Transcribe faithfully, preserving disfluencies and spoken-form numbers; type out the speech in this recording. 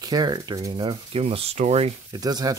character, you know, give them a story. It doesn't have